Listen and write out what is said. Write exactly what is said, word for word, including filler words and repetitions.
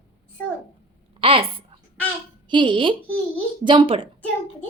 Soon. As As he he jumped. Jumped.